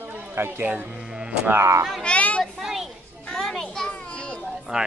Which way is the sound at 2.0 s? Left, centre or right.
Left.